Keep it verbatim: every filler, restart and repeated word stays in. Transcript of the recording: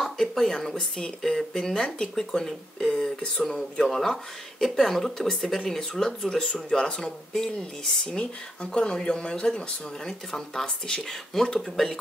E poi hanno questi eh, pendenti qui con i, eh, che sono viola, e poi hanno tutte queste perline sull'azzurro e sul viola, sono bellissimi, ancora non li ho mai usati ma sono veramente fantastici, molto più belli.